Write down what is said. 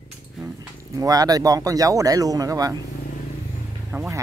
Qua ở đây bon con dấu để luôn nè các bạn, không có.